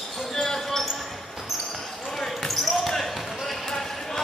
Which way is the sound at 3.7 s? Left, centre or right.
Centre.